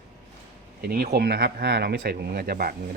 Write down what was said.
เห็นอย่างนี้คมนะครับ ถ้าเราไม่ใส่ถุงมืออาจจะบาดมือ